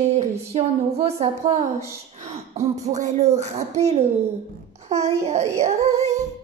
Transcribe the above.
Terrifiant nouveau s'approche. On pourrait le râper, le... Aïe, aïe, aïe.